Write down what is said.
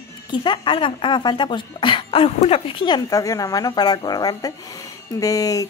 Quizá haga falta pues alguna pequeña anotación a mano para acordarte de